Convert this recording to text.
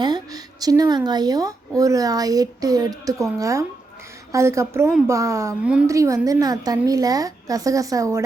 சின்ன வெங்காயம் ஒரு 8 எடுத்துக்கோங்க. அதுக்கப்புறம் முந்திரி வந்து நான் தண்ணியில் கசகசாவோட.